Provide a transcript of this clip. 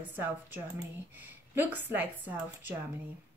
South Germany. Looks like South Germany.